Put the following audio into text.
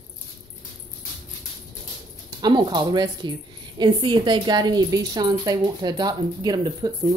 I'm going to call the rescue and see if they've got any Bichons they want to adopt and get them to put some